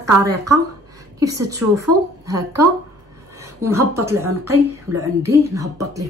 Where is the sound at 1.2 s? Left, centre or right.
Centre.